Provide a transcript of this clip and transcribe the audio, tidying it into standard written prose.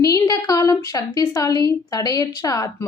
நீண்ட காலம் சக்திசாலி தடையற்ற ஆத்மா.